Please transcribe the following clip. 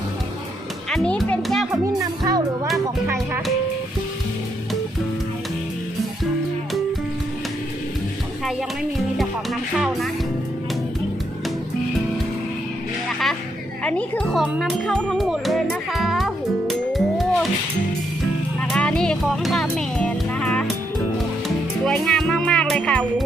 อันนี้เป็นแก้วขมิ้นนำเข้าหรือว่าของไทยคะ ของไทยยังไม่มีมีแต่ของนำเข้านะ นี่นะคะ อันนี้คือของนำเข้าทั้งหมดเลยนะคะโห นะคะ นี่ของกระเมนนะคะ สวยงามมาก ๆ เลยค่ะโอ้โห